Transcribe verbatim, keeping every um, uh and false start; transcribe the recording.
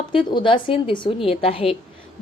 बाबतीत उदासीन दिसून येत आहे.